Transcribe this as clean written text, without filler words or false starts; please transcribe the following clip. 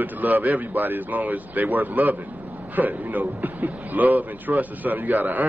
To love everybody as long as they worth loving. You know, love and trust is something you gotta earn.